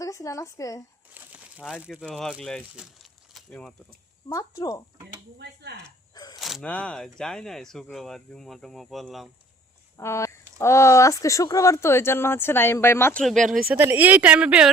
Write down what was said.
গেছিলেন আজকে? আজকে তো হক লাইছি এইমাত্র। মাত্র? না, যাই নাই, শুক্রবার জুম্মা টুম্মা পড়লাম। ও, আজকে শুক্রবার তো, এই জন্য হচ্ছে নাইম ভাই মাত্র বের হয়েছে। তাহলে এই টাইমে বের।